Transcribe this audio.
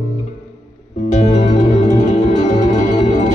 (no speech)